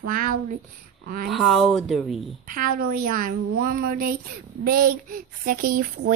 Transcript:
Cloudy on Powdery. Powdery on warmer days, big, sticky.